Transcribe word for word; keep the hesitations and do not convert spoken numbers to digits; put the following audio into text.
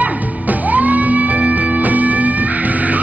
(no speech)